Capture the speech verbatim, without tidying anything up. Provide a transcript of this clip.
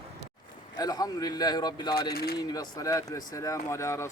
Elhamdülillahi Rabbil alemin ve salatu ve selamu ala.